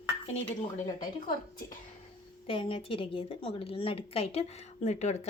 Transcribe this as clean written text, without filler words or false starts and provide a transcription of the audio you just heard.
ഇനി ഇതിന് മുകളിലോട്ടായിട്ട് കുറച്ച് തേങ്ങ ചിരകിയത് മുകളിൽ നടുക്കായിട്ട് ഒന്ന് ഇട്ട് കൊടുക്കുക.